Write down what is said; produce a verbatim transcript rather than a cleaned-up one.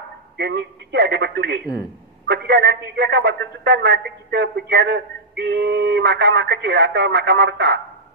Dia mesti ada bertulis. Hmm. Kalau tidak, nanti dia akan buat tuntutan masa kita bicara di mahkamah kecil atau mahkamah besar.